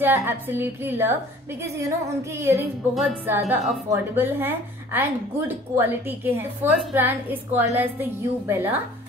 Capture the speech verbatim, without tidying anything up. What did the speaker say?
I absolutely love because you know उनके earrings बहुत ज़्यादा अफोर्डेबल हैं and good quality के हैं। First brand is called as the You Bella.